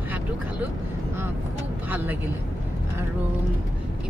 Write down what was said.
ভাতো খালোঁ, খুব ভাল লাগিলে আৰু।